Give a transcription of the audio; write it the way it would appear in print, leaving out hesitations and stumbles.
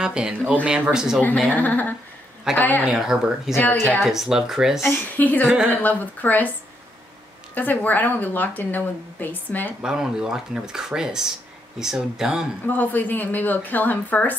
Happen? Old man versus old man? I got my money on Herbert. He's gonna protect his love Chris. He's always been in love with Chris. That's like where I don't want to be locked in no one's basement. I don't want to be locked in there with Chris. He's so dumb. Well, hopefully, you think maybe it'll kill him first.